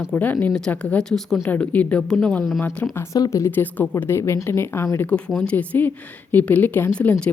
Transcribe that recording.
కూడా నిన్ను చక్కగా చూసుకుంటాడు. ఈ డబ్బున్న వాళ్ళని మాత్రం అస్సలు పెళ్లి చేసుకోకూడదే. వెంటనే ఆవిడకు ఫోన్ చేసి ఈ పెళ్లి క్యాన్సిల్ అని చెప్పు.